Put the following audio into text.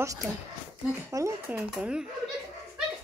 Gosta? Olha como.